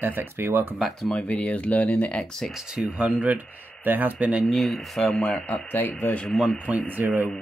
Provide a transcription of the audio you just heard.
FXB, welcome back to my videos learning the X6200. There has been a new firmware update, version 1.01.